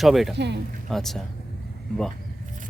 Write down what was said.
সব এটা? হ্যাঁ। আচ্ছা, বাহ।